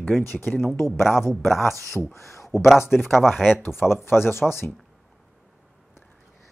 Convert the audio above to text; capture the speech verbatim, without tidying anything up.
Gigante que ele não dobrava o braço. O braço dele ficava reto, fazia só assim.